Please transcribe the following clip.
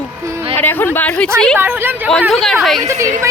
আর এখন বার হয়েছি, অন্ধকার হয়ে গেছে।